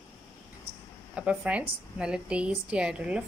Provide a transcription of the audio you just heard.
അപ്പോൾ ഫ്രണ്ട്സ്, നല്ല ടേസ്റ്റി ആയിട്ടുള്ള